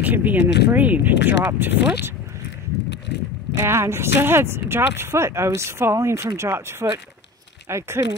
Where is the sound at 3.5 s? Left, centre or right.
Right.